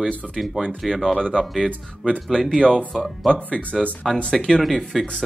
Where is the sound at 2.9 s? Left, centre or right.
Centre.